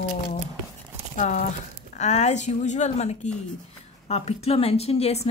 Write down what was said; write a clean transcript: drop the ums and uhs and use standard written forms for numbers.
As usual మనకి ఆ పిక్లో mention చేసిన.